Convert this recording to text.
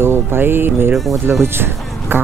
तो भाई मेरे को मतलब कुछ काम।